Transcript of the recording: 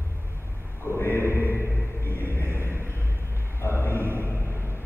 Con Él y en Él. A ti,